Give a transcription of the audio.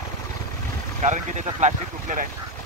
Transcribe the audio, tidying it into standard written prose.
कारण की त्याचं प्लास्टिक तुटलेलं आहे.